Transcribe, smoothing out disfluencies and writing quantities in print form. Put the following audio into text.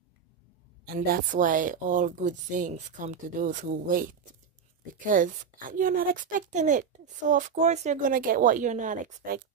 And that's why all good things come to those who wait, because you're not expecting it. So of course you're going to get what you're not expecting.